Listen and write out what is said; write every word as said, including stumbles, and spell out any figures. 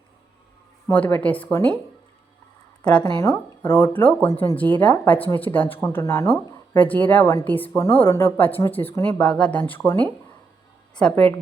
మూత పెట్టేసుకొని తర్వాత నేను రోట్లో కొంచెం జీరా, పచ్చిమిర్చి దంచుకుంటున్నాను. ఇక్కడ జీరా one tea spoon, రెండు పచ్చిమిర్చి తీసుకుని బాగా దంచుకొని సపరేట్.